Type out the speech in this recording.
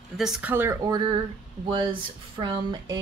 This color order was from